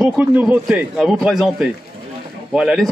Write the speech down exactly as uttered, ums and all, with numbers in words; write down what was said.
Beaucoup de nouveautés à vous présenter. Voilà. Les